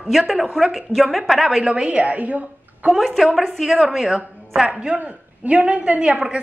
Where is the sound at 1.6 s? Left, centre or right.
Right.